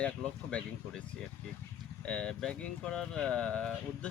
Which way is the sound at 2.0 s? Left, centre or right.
Centre.